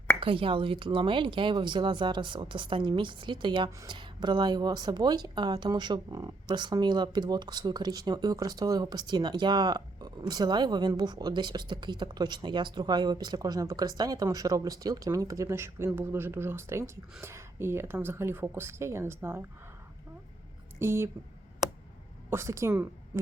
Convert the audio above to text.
Каял від Ламель. Я його взяла зараз, от останній місяць літа, я брала його з собою, тому що розхламила підводку свою коричневу і використовувала його постійно. Я взяла його, він був десь ось такий, так точно. Я стругаю його після кожного використання, тому що роблю стрілки, мені потрібно, щоб він був дуже-дуже гостренький. І там взагалі фокус є, я не знаю. І ось таким.